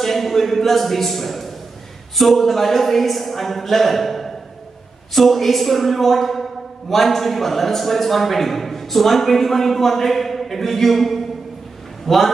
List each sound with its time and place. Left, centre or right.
0.0 s a man's voice: centre